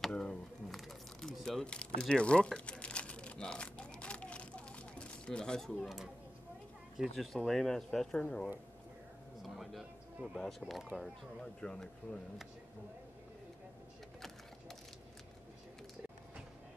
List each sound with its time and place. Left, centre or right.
0.1 s pigeon: centre
0.7 s crumpling: centre
1.6 s crumpling: centre
7.2 s speech: centre
9.4 s a sound: centre
10.6 s speech: right
11.4 s speech: centre